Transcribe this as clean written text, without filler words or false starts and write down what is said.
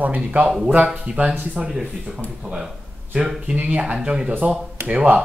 이니까 오락 기반 시설이 될 수 있죠, 컴퓨터가요. 즉 기능이 안정해져서 대화,